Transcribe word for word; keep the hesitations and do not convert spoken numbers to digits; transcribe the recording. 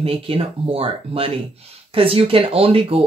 Making more money, because you can only go.